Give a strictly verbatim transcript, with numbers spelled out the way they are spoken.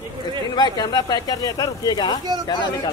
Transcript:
तीन भाई camera pack कर लिया था, रुकिएगा, कैमरा निकाल।